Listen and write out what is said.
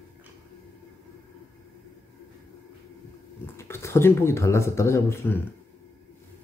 서진폭이 달라서 따라잡을 수는.